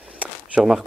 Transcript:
Je remarque.